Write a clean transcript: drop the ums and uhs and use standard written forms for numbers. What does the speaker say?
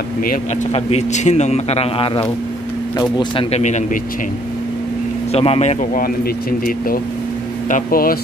Milk at saka bitchin. Nung nakarang araw, naubusan kami ng bitchin. So mamaya kukuha ng bitchin dito. Tapos